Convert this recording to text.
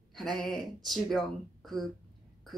하나의 질병, 그